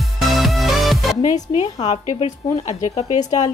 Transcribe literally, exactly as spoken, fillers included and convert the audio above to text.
अब मैं इसमें half table spoon अदरक का पेस्ट डाल।